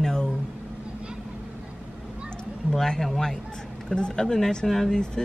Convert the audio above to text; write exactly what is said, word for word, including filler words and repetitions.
No black and white. 'Cause there's other nationalities too.